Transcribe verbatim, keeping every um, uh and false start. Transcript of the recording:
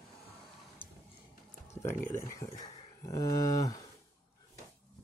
See if I can get in here. Uh.